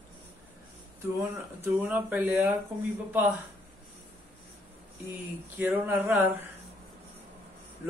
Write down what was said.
Tuve una pelea con mi papá y quiero narrar.